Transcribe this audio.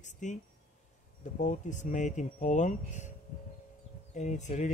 The boat is made in Poland and it's a really